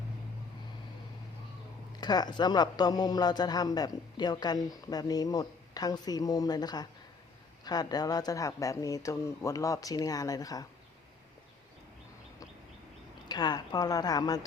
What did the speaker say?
ค่ะสำหรับตัวมุมเราจะทำแบบเดียวกันแบบนี้หมดทั้ง4มุมเลยนะคะ ค่ะเดี๋ยวเราจะถักแบบนี้จนวนรอบชิ้นงานเลยนะคะ ค่ะพอเราถักมา